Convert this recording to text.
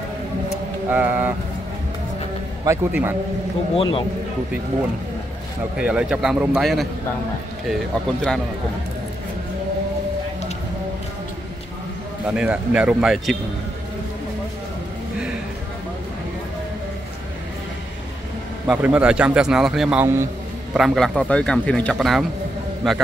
អឺបាយគូទីប៉ុន្មាន? គូ4បង។ គូទី4 OK ឥឡូវចាប់ដើមរុំដៃណា។ បាទ។ OK អរគុណច្រើនអរគុណដល់នេះអ្នករុំដៃអាជីពបាទប្រិមិត្តចាំទស្សនាដល់គ្នាម៉ោង5កន្លះតទៅកម្មវិធីនឹងចាប់ផ្ដើម។ បាទ។